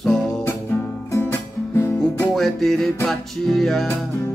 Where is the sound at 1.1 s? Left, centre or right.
Left.